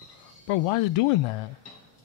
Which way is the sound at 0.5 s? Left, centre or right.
Left.